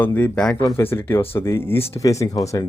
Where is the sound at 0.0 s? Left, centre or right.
Left.